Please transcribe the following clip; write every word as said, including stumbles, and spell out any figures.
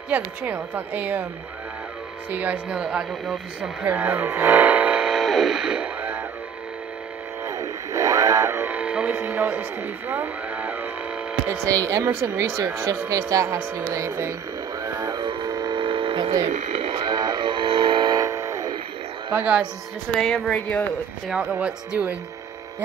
Yeah, the channel. It's on A M. So you guys know that I don't know if it's some paranormal thing. Tell me if you know what this could be from. It's a Emerson Research, just in case that has to do with anything. Right there. Bye guys, it's just an A M radio, and I don't know what it's doing.